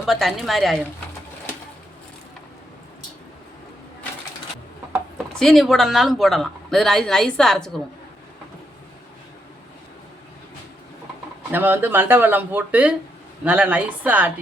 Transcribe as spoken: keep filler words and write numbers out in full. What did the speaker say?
ரொம்ப தண்ணி மாதிரி ஆயிரும். சீனி போடணுன்னாலும் போடலாம். இது நை நைஸாக அரைச்சிக்கிருவோம். நம்ம வந்து மண்டை வெல்லம் போட்டு நல்லா நைஸாக ஆட்டி.